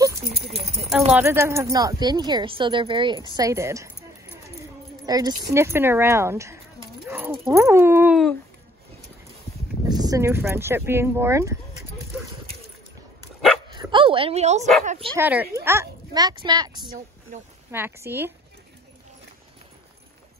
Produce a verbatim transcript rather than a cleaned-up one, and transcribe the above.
A lot of them have not been here, so they're very excited. They're just sniffing around. Ooh! Is this a new friendship being born? Oh, and we also have Cheddar. Ah, Max, Max. Nope, nope. Maxie.